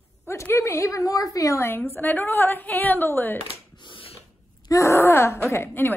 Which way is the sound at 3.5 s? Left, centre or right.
Left.